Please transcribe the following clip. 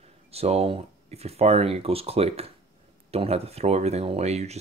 So if you're firing, it goes click. Don't have to throw everything away. You just